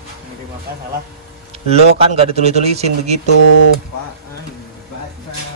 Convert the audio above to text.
Ngirim apa salah? Lo kan gak ditulis-tulisin begitu. Apaan? Baca.